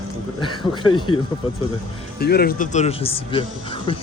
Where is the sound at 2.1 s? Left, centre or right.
Left; by 3.9 s centre.